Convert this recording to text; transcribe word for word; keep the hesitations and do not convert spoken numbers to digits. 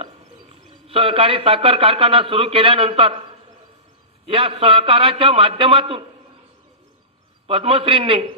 सहकारी साखर कारखाना सुरू केल्यानंतर या सहकाराच्या माध्यमातून पद्मश्रींनी.